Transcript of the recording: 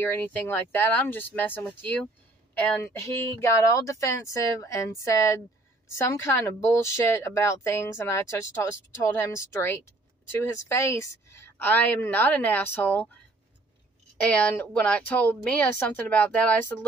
Or anything like that. I'm just messing with you. And he got all defensive and said some kind of bullshit about things. And I just told him straight to his face, I am not an asshole. And when I told Mia something about that, I said,